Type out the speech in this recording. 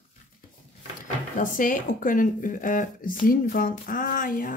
Dat zij ook kunnen zien van, ah ja,